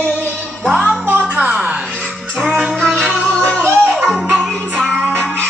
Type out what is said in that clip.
One more time. Turn my head up and down.